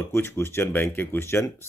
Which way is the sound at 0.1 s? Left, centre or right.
Left.